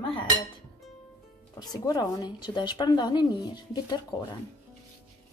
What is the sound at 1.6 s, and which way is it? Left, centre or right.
Speech, centre.